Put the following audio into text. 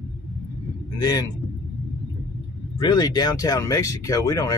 And then really downtown Mexico, we don't